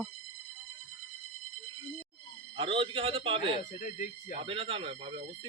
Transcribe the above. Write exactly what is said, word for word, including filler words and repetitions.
আরো ওদিকে হয়তো পাবে, সেটাই দেখছি। পাবে না তা নয়, পাবে অবশ্যই।